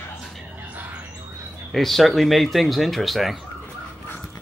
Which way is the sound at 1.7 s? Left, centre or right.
Centre.